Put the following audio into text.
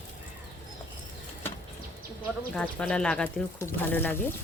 গাছপালা লাগাতেও খুব ভালো লাগে।